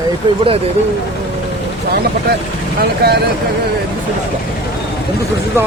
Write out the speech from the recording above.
ഇപ്പൊ ഇവിടെ ഒരു സാധാരണപ്പെട്ട ആൾക്കാരൊക്കെ എന്ത് സുരക്ഷിതം? എന്ത് സുരക്ഷിതമാണ്?